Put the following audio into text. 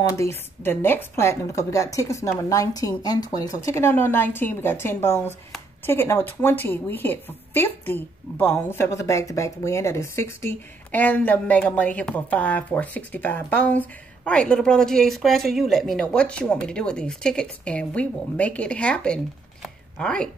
On the next platinum, because we got tickets number 19 and 20. So ticket number 19, we got 10 bones. Ticket number 20, we hit for 50 bones. That was a back-to-back win. That is 60. And the Mega Money hit for 5 for 65 bones. All right, little brother GA Scratcher, you let me know what you want me to do with these tickets, and we will make it happen. All right.